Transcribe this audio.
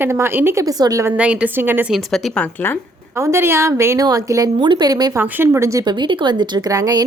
நம்ம இன்னைக்கு எபிசோடில் வந்த இன்ட்ரெஸ்டிங்கான சீன்ஸ் பற்றி பார்க்கலாம். சௌந்தர்யா, வேணு, அகிலன் மூணு பேருமே ஃபங்க்ஷன் முடிஞ்சு இப்போ வீட்டுக்கு வந்துட்டு இருக்கிறாங்க.